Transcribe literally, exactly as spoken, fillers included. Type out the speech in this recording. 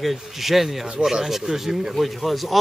Egy zseniális eszközünk, hogy ha az.